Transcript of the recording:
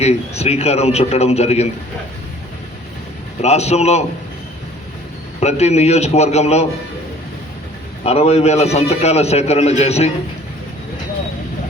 శ్రీకారం చుట్టడం జరిగింది. రాష్ట్రంలో ప్రతి నియోజకవర్గంలో 60,000 సంతకాల సేకరణ చేసి.